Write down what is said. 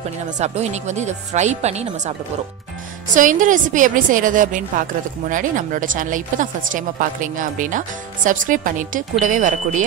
பண்ணி நம்ம சாப்பிடுவோம். இன்றைக்கி வந்து இதை ஃப்ரை பண்ணி நம்ம சாப்பிட போகிறோம். ஸோ இந்த ரெசிபி எப்படி செய்கிறது அப்படின்னு பார்க்குறதுக்கு முன்னாடி நம்மளோட சேனலை இப்போ தான் ஃபஸ்ட் டைமாக பார்க்குறீங்க அப்படின்னா சப்ஸ்கிரைப் பண்ணிவிட்டு கூடவே வரக்கூடிய